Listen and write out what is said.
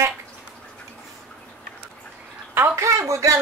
Okay, we're going